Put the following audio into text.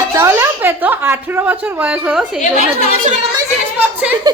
তাহলেও পেতো, 18 বছর বয়স হলো সেই জন্য দিচ্ছি। জিনিস পাচ্ছে।